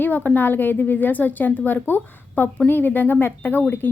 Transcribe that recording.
ఒక 4-5 విజిల్స్ వచ్చేంత వరకు పప్పుని ఈ విధంగా మెత్తగా.